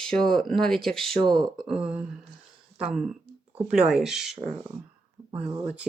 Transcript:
Що навіть якщо там купляєш оці